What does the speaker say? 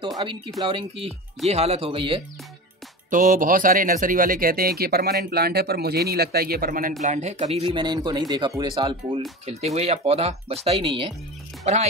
तो अब इनकी फ्लावरिंग की ये हालत हो गई है। तो बहुत सारे नर्सरी वाले कहते हैं कि परमानेंट प्लांट है, पर मुझे नहीं लगता है कि ये परमानेंट प्लांट है। कभी भी मैंने इनको नहीं देखा पूरे साल फूल खिलते हुए, या पौधा बचता ही नहीं है। पर हाँ,